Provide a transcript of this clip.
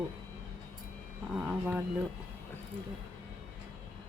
వాళ్ళు.